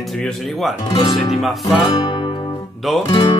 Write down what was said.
Estribillo sería igual. Do séptima, fa, do.